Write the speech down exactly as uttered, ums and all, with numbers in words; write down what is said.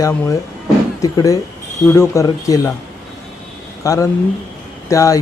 त्यामुळे तिकडे व्हिडिओ कर केला, कारण त्या.